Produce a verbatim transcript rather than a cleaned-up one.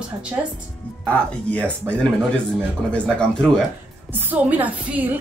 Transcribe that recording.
Her chest. Ah, yes. By then nimenotice zime kuna vile zina come through, eh. So mi na feel.